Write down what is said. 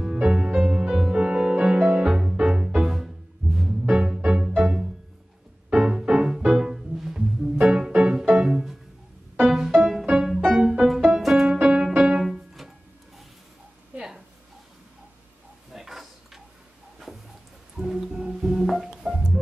Yeah. Nice.